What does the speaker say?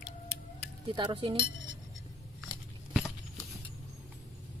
Ditaruh sini.